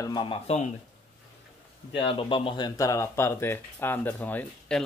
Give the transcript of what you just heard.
El mamazón. Ya los vamos a entrar a la parte de Anderson ahí. En